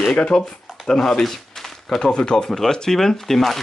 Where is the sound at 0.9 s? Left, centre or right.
Centre.